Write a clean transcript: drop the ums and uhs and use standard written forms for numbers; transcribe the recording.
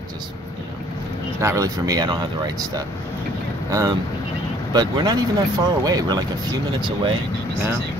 Just, you know, it's not really for me. I don't have the right stuff. But we're not even that far away. We're like a few minutes away now.